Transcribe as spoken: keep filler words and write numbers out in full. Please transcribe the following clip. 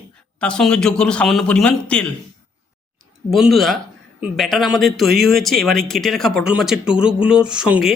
তার সঙ্গে যোগ করব সামান্য পরিমাণ তেল। বন্ধুরা, ব্যাটার আমাদের তৈরি হয়েছে। এবারে কেটে রাখা পটল মাছের টুকরোগুলোর সঙ্গে।